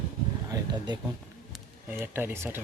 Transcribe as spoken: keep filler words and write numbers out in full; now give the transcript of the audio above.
আর এটা দেখুন, এই একটা রিসর্টের।